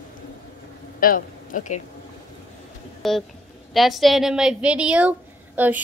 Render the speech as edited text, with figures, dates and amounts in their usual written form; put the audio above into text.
Oh, okay. That's the end of my video of